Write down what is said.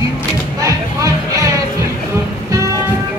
That's what.